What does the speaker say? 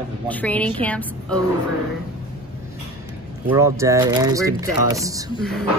Training camp's over. We're all dead. Annie's concussed.